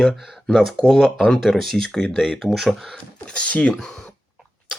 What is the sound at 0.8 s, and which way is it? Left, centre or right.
Speech, centre.